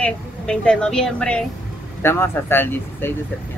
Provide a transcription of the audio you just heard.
20 de noviembre. Estamos hasta el 16 de septiembre.